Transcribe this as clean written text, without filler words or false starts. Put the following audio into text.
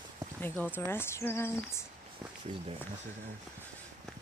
They go to restaurants. She's doing.